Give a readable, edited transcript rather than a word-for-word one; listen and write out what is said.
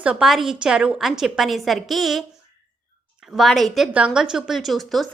సుపారీ ఇచ్చారు అని చెప్పనేసరికి వాడైతే దొంగల చూపులు చూస్తూ.